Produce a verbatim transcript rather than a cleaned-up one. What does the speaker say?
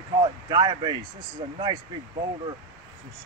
Call it diabase. This is a nice big boulder, some